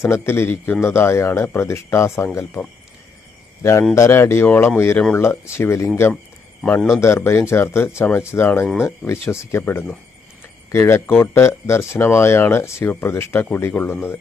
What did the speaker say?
ആസനത്തിലിരിക്കുന്നതായാണ് പ്രതിഷ്ഠാസങ്കല്പം. 2.5 അടിയോളം ഉയരമുള്ള ശിവലിംഗം മണ്ണും ദർഭയും ചേർത്ത് ചമച്ചതാണെന്ന് വിശ്വസിക്കപ്പെടുന്നു. കിഴക്കോട്ട് ദർശനമായാണ് ശിവപ്രതിഷ്ഠ കുടികൊള്ളുന്നത്.